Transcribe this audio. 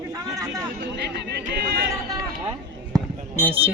Messi.